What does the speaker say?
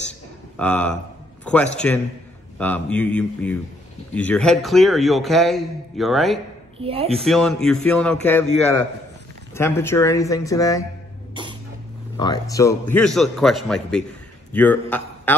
Question. Is your head clear? Are you okay? You all right? Yes. You feeling okay? You got a temperature or anything today? All right. So here's the question, Mikey B. You're